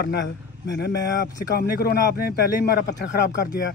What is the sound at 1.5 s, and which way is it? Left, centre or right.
Speech, left.